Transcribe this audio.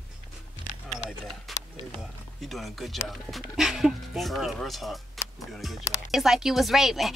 I like that. There you go. You're doing a good job. For real, real talk. You're doing a good job. It's like you was raving.